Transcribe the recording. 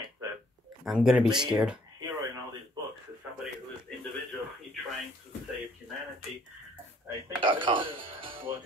I'm gonna be scared. Hero in all these books is somebody who is individually trying to save humanity. I think .com. This is what